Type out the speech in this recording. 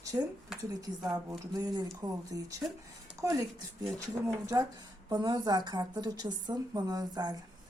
için, bütün İkizler Burcu'na yönelik olduğu için kolektif bir açılım olacak. Bana özel kartlar açılsın, bana özel.